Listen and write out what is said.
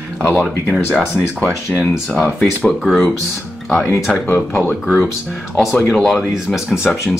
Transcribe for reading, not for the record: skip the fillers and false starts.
A lot of beginners asking these questions, Facebook groups, any type of public groups. Also, I get a lot of these misconceptions.